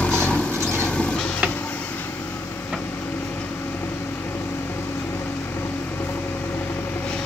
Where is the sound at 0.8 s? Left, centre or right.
Left.